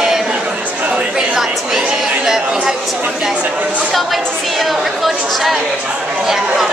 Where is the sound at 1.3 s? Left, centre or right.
Centre.